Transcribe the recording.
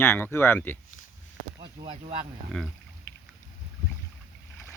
ย่างก็คือว่าอันติ ก็จัวจวงเนี่ย เออ